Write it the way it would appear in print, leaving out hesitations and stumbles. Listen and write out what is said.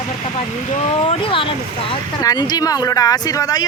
நீடோடி வாழணும். நன்றிம்மா, உங்களோட ஆசீர்வாதம். ஐயோ.